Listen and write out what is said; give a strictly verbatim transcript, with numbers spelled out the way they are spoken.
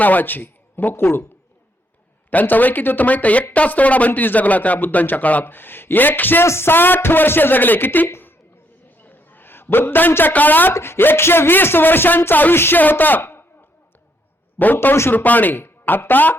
नावाची बकुळ. त्यांचं वय किती होतं माहित आहे? एकटाच तेवढा भंती जगला त्या बुद्धांच्या काळात. एकशे साठ वर्षे जगले. किती? बुद्धांच्या काळात एकशे वीस वर्षांचं आयुष्य होतं बहुतांश रूपाने. आता.